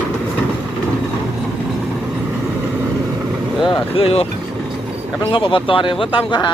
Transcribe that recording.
เออคืออยู่ กับเป็นงบอบตเนี่ยว่าตั้มก็หา